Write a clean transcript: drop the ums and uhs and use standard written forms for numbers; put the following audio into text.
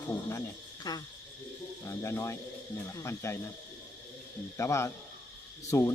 ถูกนะเนี่ย ค่ะ ยายน้อยเนี่ยแหละมั่นใจนะแต่ว่า 0